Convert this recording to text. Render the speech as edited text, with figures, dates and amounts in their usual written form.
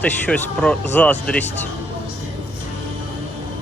Щось про заздрість.